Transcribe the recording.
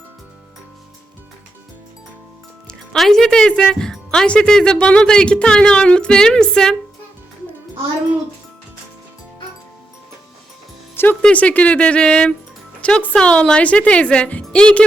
Ayşe teyze, Ayşe teyze bana da iki tane armut verir misin? Armut. Çok teşekkür ederim. Çok sağ ol Ayşe teyze. İyi ki